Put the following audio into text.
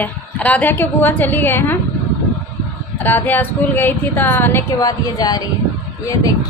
राध्या के बुआ चली गए हैं। राध्या स्कूल गई थी तो आने के बाद ये जा रही है। ये देखिए।